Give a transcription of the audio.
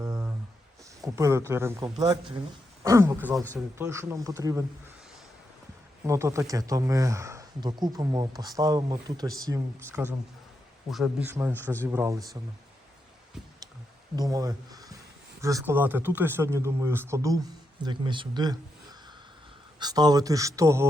Купили той ремкомплект, він оказався не той, що нам потрібен. Ну то таке, то ми докупимо, поставимо тут сім, скажімо, вже більш-менш розібралися ми. Думали вже складати тут я сьогодні, думаю, складу, як ми сюди ставити ж того.